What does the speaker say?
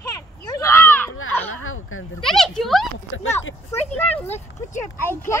புள்ள அழகா உட்காந்துருக்கு. Did I do it? No. First you gotta lift, put your. I can't.